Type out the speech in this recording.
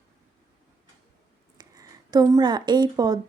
তোমরা এই